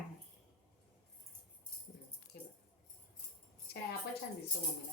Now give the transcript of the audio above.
हे बघ. छान, हा पण छान दिसतो मम्मीला.